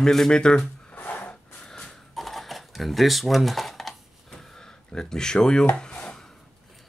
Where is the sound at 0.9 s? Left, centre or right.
Left.